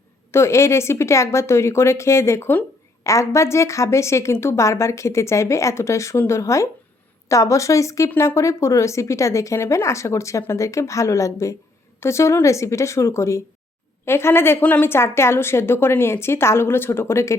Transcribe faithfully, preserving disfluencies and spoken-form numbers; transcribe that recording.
তো এই রেসিপিটা একবার তৈরি করে খেয়ে দেখুন, একবার যে খাবে সে কিন্তু বারবার খেতে চাইবে, এতটাই সুন্দর হয়। তো অবশ্যই স্কিপ না করে পুরো রেসিপিটা দেখে নেবেন, আশা করছি আপনাদেরকে ভালো লাগবে। তো চলুন রেসিপিটা শুরু করি। এখানে দেখুন আমি চারটে আলু সেদ্ধ করে নিয়েছি। তো আলুগুলো ছোটো করে কেটে